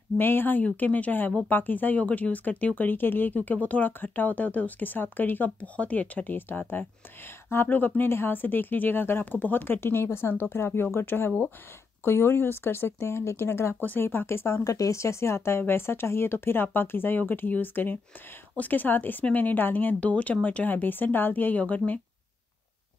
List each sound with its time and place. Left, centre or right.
0.2 s speech: left
7.6 s speech: left
14.6 s speech: left